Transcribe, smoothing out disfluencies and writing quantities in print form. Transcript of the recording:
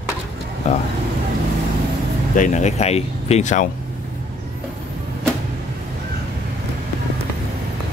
Rồi. Đây là cái khay phía sau.